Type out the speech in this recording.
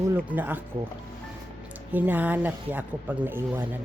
Tulog na ako. Hinahanap niya ako pag naiwanan.